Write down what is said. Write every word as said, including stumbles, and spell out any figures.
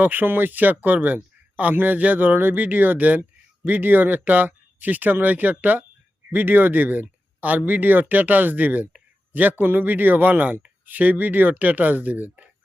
সবসময় চেক করবেন, আপনি যে ধরনের ভিডিও দেন, ভিডিওর একটা সিস্টেম রেখে একটা ভিডিও দিবেন আর ভিডিও স্ট্যাটাস দিবেন। যে কোনো ভিডিও বানান, সেই ভিডিও স্ট্যাটাস দিবেন।